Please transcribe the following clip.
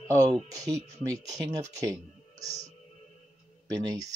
Oh, keep me King of Kings beneath